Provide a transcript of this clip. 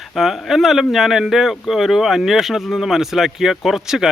എന്നാലും ഞാൻ എന്റെ ഒരു അന്വേഷണത്തിൽ നിന്ന് മനസ്സിലാക്കിയ കുറച്ച്